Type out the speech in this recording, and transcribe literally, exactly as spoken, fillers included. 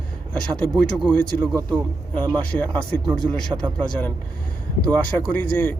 সাথে বৈঠকও হয়েছিল গত মাসে আসিফ নজরুলের সাথে, আপনারা জানেন। তো আশা করি যে।